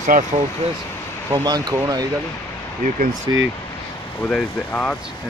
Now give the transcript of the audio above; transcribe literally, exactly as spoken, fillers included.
Star Fortress from Ancona, Italy. You can see over there is the arch.